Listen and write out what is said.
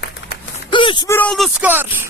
3-1 oldu skor.